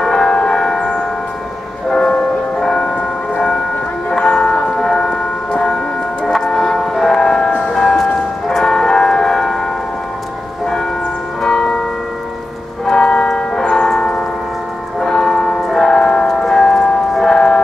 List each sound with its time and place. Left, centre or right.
0.0 s church bell: centre
1.9 s music: centre
4.2 s music: centre
4.7 s a sound: centre
5.5 s church bell: centre
6.2 s music: centre
11.4 s church bell: centre
12.8 s music: centre
13.7 s church bell: centre
15.0 s a sound: centre
17.1 s music: centre